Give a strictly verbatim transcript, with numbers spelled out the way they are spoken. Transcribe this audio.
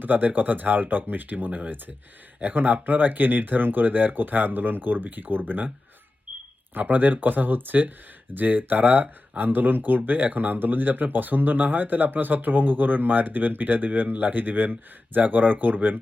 তাদের কথা ঝাল টক মিষ্টি মনে হয়েছে। এখন আপনারা কে নির্ধারণ করে দেয়ার কোথায় আন্দোলন করবে কি করবে না? আপনাদের কথা হচ্ছে যে তারা আন্দোলন করবে। এখন আন্দোলন যদি আপনার পছন্দ না হয় তাহলে আপনারা ছত্রভঙ্গ করবেন, মার দিবেন, পিটা দিবেন, লাঠি দিবেন, যা করার করবেন।